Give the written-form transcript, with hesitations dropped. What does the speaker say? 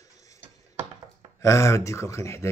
وديكم كان حدايا.